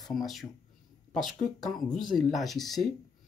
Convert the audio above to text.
Formation. Parce que quand vous élargissez,